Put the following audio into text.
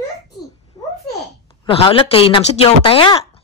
Rồi hỏi Lucky nằm xích vô té.